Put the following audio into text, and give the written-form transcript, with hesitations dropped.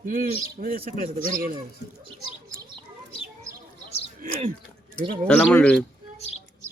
म्हणजे सकाळी घरी गेलो. चला मंडळी.